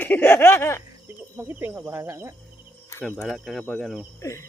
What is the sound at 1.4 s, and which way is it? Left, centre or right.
Speech, right.